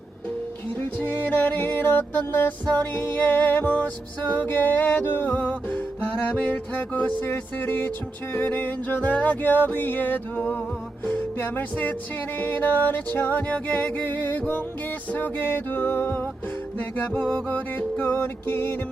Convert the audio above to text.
길을 지나는 어떤 낯선 이의 모습 속에도 바람을 타고 쓸쓸히 춤추는 저 낙엽 위에도 뺨을 스치는 어느 저녁의 그 공기 속에도 내가 보고 듣고 느끼는.